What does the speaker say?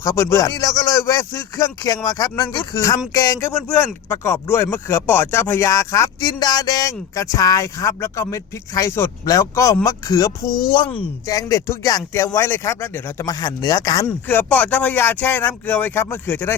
ครับเพื่อนๆนี่เราก็เลยแวะซื้อเครื่องเคียงมาครับ นั่นก็คือทำแกงครับเพื่อนๆ ประกอบด้วยมะเขือเปราะเจ้าพระยาครับ จินดาแดงกระชายครับ แล้วก็เม็ดพริกไทยสด แล้วก็มะเขือพวง แจงเด็ดทุกอย่างเตรียมไว้เลยครับ แล้วเดี๋ยวเราจะมาหั่นเนื้อกันเขือเปราะเจ้าพระยาแช่น้ำเกลือไว้ครับมะเขือจะได้